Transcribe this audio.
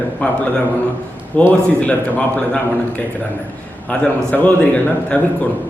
மாப்பிள்ளை தான் வேணும், ஓவர்சீஸில் இருக்க மாப்பிள்ளை தான் வேணும்னு கேட்குறாங்க. அதை நம்ம சகோதரிகள்லாம் தவிர்க்கணும்.